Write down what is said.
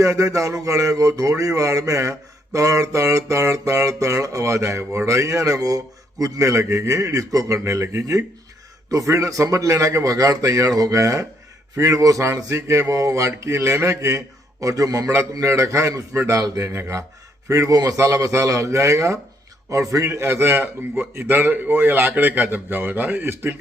ऐसे चालू करेगा, थोड़ी बार में तड़ तड़ तड़ तड़ तड़ आवाज आए, वो रही है ना, वो कूदने लगेगी, डिस्को करने लगेगी। तो फिर समझ लेना कि वघार तैयार हो गया है। फिर वो सांसी के वो वाटकी लेने की और जो ममड़ा तुमने रखा है उसमें डाल देने का। फिर वो मसाला वसाला हल जाएगा और फिर ऐसे तुमको इधर वो ये लाकड़े का चमचा होता है, स्टील।